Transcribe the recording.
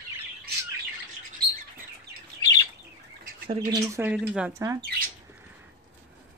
Sarı gelini söyledim zaten.